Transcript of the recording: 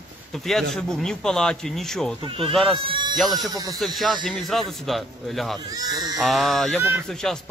Тобто я ще був ні в палаті, нічого. Тобто зараз я лише попросив час, я міг зразу сюди лягати. А я попросив час.